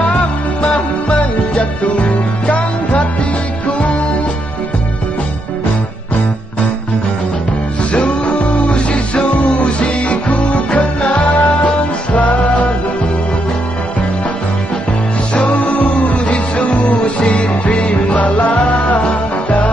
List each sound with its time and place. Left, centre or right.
0.0 s music: left
7.9 s music: left
15.3 s music: left